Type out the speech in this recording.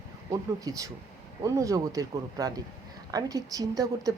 অন্য কিছু, অন্য জগতের কোনো প্রাণী। আমি ঠিক চিন্তা করতে।